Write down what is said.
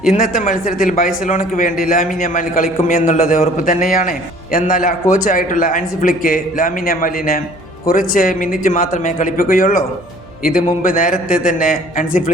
ഇന്നത്തെ മത്സരത്തിൽ ബാഴ്സലോണയ്ക്ക് വേണ്ടി ലാമിൻ യമാൽ കളിക്കും എന്നുള്ളത് ഉറപ്പ് തന്നെയാണ്. എന്നാൽ കോച്ചായിട്ടുള്ള Hansi Flick lamin യമാലിനെ കുറച്ച് മിനിറ്റ് മാത്രമേ കളിപ്പിക്കുകയുള്ളൂ. ഇത് മുമ്പ് നേരത്തെ തന്നെ ഹാൻസി.